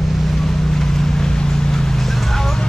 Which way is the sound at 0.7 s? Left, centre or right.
Centre.